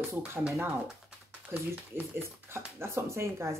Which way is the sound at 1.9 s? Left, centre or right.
Right.